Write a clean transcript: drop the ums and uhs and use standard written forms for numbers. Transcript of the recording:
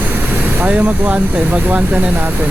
Tayo mag 110, mag 110 na natin.